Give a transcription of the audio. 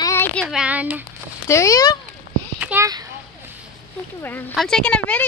I like it brown. Do you? Yeah. I like it brown. I'm taking a video.